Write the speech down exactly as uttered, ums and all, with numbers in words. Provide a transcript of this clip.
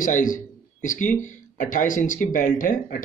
Size इसकी अट्ठाईस inch की बेल्ट है।